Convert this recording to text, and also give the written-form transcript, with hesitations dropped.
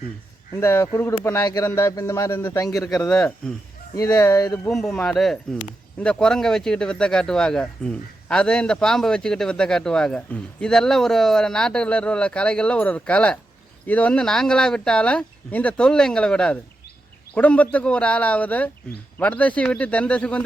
இந்த குடுகுடுப்ப நாய்க்கு இருந்தால் இந்த மாதிரி இருந்து தங்கி இருக்கிறது, இது பூம்பு மாடு, இந்த குரங்கை வச்சுக்கிட்டு வித்தை காட்டுவாங்க, அது இந்த பாம்பை வச்சுக்கிட்டு வித்தை காட்டுவாங்க. இதெல்லாம் ஒரு ஒரு நாட்டுகளில் உள்ள கலைகளில் ஒரு ஒரு கலை. இது வந்து நாங்களாக விட்டாலும் இந்த தொழில் எங்களை விடாது. குடும்பத்துக்கு ஒரு ஆளாவது வடதசை விட்டு தென் திசைக்கு வந்து.